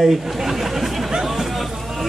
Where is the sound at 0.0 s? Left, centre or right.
Centre.